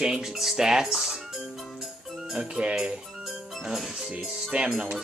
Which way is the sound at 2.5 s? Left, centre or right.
Right.